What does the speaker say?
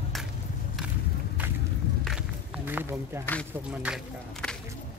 อันนี้ผมจะให้ชมบรรยากาศ